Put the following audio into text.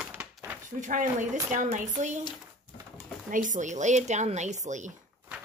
Should we try and lay this down nicely? Nicely. Lay it down nicely.